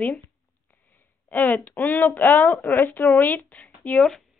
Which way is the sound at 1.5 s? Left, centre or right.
Left.